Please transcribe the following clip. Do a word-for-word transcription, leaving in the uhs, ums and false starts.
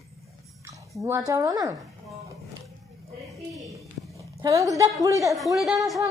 ନୂଆ ଚାଉଳ ନା? ସେମାନଙ୍କୁ ଦିଟା କୁଳି କୁଳି ଦେନା।